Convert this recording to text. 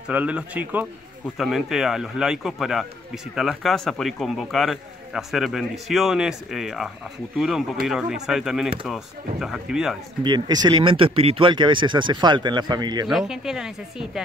De los chicos, justamente a los laicos para visitar las casas, por ir convocar, hacer bendiciones, a futuro, un poco ir a organizar también estas actividades. Bien, ese alimento espiritual que a veces hace falta en las familias, ¿no? La gente lo necesita.